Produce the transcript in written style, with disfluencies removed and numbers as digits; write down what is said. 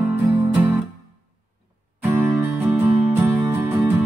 (no speech)